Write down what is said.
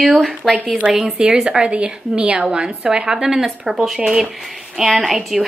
Do like these leggings. These are the Mia ones. So I have them in this purple shade, and I do